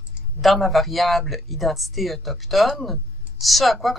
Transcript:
Dans ma variable identité autochtone, ce à quoi